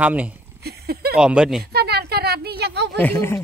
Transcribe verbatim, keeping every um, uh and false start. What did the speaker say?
ทำนี่ อ้อมเบิดนี่ ขนาดขนาดนี้ยังเอาไปอยู่